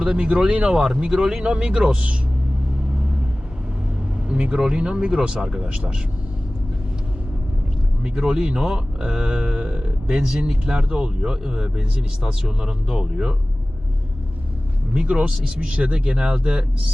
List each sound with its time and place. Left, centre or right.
0.0 s speech: right
4.3 s vehicle: right
4.5 s speech: centre
5.6 s speech: right
8.0 s speech: centre
14.9 s speech: right